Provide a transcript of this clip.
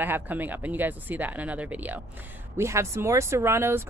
I have coming up, and you guys will see that in another video. We have some more Serranos.